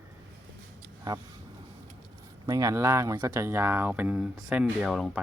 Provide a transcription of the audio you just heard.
ครับ ไม่งั้นรากมันก็จะยาวเป็นเส้นเดียวลงไป